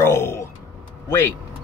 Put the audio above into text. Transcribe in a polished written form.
Wait.